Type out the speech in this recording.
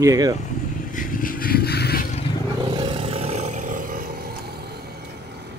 Iya, gitu.